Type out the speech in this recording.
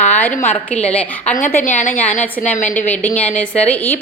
ആരും മറക്കില്ലല്ലേ. അങ്ങനെ തന്നെയാണ് ഞാനും അച്ഛനും അമ്മേന്റെ വെഡിങ് ആനിവേഴ്സറി. ഈ